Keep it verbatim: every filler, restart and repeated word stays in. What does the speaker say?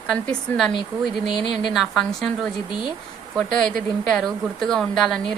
కనిపిస్తుందా మీకు? ఇది నేనే అండి. నా ఫంక్షన్ రోజు ఇది ఫోటో అయితే దింపారు, గుర్తుగా ఉండాలని.